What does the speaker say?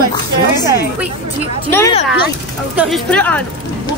Okay. Wait, do you No, just put it on.